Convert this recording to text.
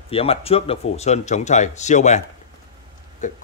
Phía mặt trước được phủ sơn chống chày siêu bền.